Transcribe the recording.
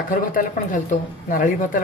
साखर भाताला पण घालतो, नारळी भाताला.